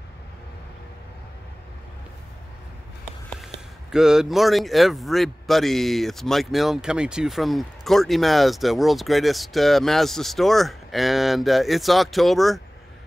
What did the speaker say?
Good morning, everybody. It's Mike Milne coming to you from Courtenay Mazda, world's greatest Mazda store. And it's October.